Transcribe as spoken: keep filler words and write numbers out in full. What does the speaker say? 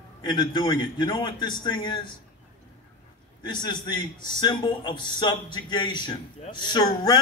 Into doing it. You know what this thing is? This is the symbol of subjugation. Yep. Surrender.